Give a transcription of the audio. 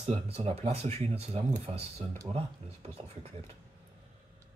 Mit so einer Plasteschiene zusammengefasst sind, oder? Das ist bloß drauf geklebt.